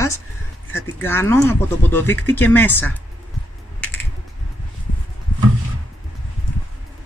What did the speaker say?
Θα την κάνω από τον ποντοδείκτη και μέσα.